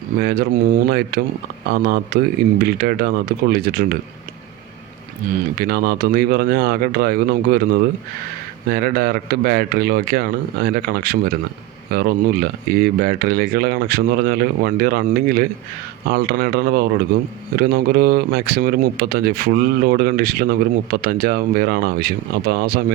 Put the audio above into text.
Major 3 item അതിനകത്ത് ഇൻബിൽറ്റായിട്ട് അതിനകത്ത് കൊള്ളിച്ചിട്ടുണ്ട്. പിന്നെ അതിനകത്ത് നിന്ന് ഈ പറഞ്ഞ ആകെ ഡ്രൈവ് നമുക്ക് വരുന്നത് നേരെ ഡയറക്റ്റ് ബാറ്ററിയിലേക്കാണ് അതിന്റെ കണക്ഷൻ വരുന്നത്, വേറെ ഒന്നുമില്ല. ഈ ബാറ്ററിയിലേക്കുള്ള കണക്ഷൻ എന്ന് പറഞ്ഞാൽ വണ്ടി റണ്ണിങ്ങിൽ ആൾട്ടർനേറ്ററിന്റെ പവർ എടുക്കും. നമുക്കൊരു മാക്സിമം ഒരു 35 ഫുൾ ലോഡ് കണ്ടീഷനിൽ നമുക്കൊരു 35 ആമ്പിയറാണ് ആവശ്യം. അപ്പോൾ ആ സമയത്ത്.